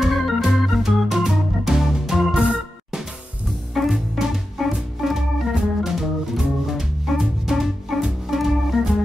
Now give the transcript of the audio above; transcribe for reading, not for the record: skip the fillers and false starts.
(no speech)